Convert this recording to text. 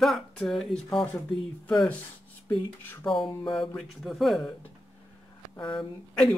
That is part of the first speech from Richard III. Anyway.